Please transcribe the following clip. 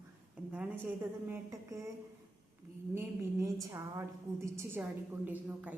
എന്താണ് ചെയ്തത് മേട്ടക്ക്? പിന്നെയും പിന്നെയും ചാടി കുതിച്ചു ചാടിക്കൊണ്ടിരുന്നു. കൈ.